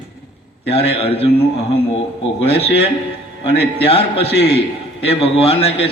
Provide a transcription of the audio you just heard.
ત્યારે અર્જુનનું અહમ ઓગળે છે અને ત્યાર પછી એ ભગવાનને કે.